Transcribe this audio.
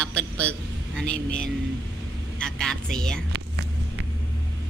ពិតពឹកអានេះមានអាកាសសៀ។